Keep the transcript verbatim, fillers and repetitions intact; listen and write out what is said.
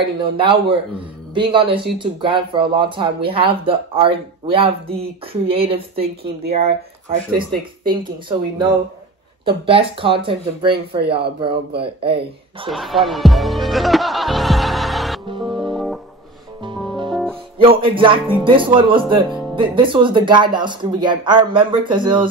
You know, now we're mm. being on this YouTube grind for a long time. We have the art, we have the creative thinking, the art, artistic sure. thinking, so we know the best content to bring for y'all, bro. But hey, this is funny, bro. Yo, exactly. This one was the th this was the guy that was screaming at me. I remember because it was.